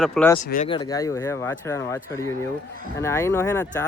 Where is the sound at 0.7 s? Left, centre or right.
Centre.